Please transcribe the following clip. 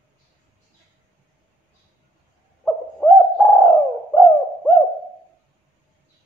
(no speech)